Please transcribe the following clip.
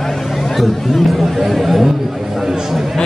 Continua.